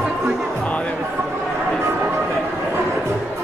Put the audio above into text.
Oh, that was.